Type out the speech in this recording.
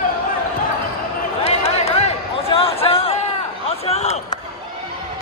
好球，好球，好球！